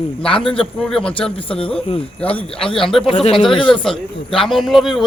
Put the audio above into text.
నాందని చెప్పుకుంటే మంచిగా అనిపిస్తలేదు. అది 100% ప్రజలకే తెలుస్తుంది. గ్రామంలో మీరు.